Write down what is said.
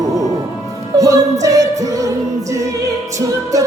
언제든지 주 뜻.